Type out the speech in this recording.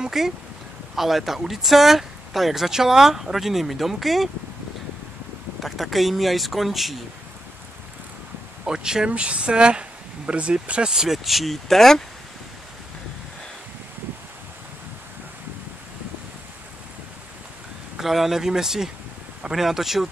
Domky, ale ta ulice, tak jak začala rodinnými domky, tak také jimi aj skončí. O čemž se brzy přesvědčíte. Akorát já nevím, jestli, abych nenatočil.